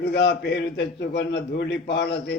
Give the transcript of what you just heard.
పేరు తెచ్చుకున్న ధూళిపాళ.